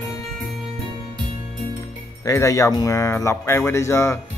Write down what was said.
Đây là dòng lọc equalizer.